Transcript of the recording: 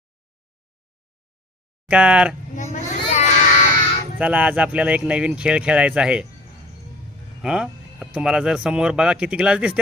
नमस्कार. चला, आज आपल्याला एक नवीन खेळ खेळायचा आहे. हां, तुम्हाला जर समोर बघा किती ग्लास दिसते.